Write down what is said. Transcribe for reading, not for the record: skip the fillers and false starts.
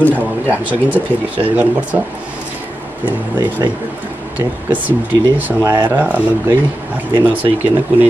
जुन ठाउँमा पनि राख्न सकिन्छ, फेरि एक्सर्साइज गर्नुपर्छ। त्यसले गर्दा यसलाई ट्याक्क सिम्टीले समाएर अलग्गै हातले नसहिकन कुनै।